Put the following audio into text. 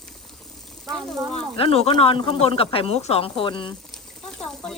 แล้วหนูก็นอนข้างบนกับไข่มุกสองคน ทั้งสองคน